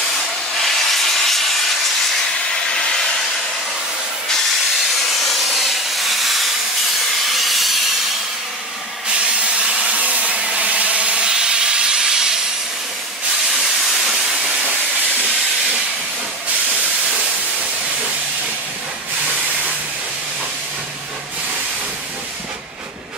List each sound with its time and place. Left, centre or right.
0.6 s steam: centre
2.5 s a sound: centre
4.3 s steam: centre
9.2 s wood: centre
13.6 s steam: centre
19.2 s a sound: right